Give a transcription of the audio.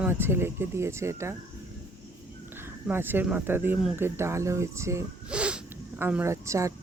আমার ছেলেকে দিয়েছে এটা। মাছের মাথা দিয়ে মুগের ডাল হয়েছে, আমরা।